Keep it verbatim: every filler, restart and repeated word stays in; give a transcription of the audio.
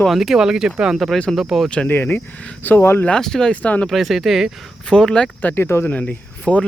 So అందుకే వాళ్ళకి చెప్పా అంత ప్రైస్ ఉండకపోవచ్చు అండి అని. సో వాళ్ళు లాస్ట్గా ఇస్తా అన్న ప్రైస్ అయితే four lakh thirty thousand అండి. ఫోర్.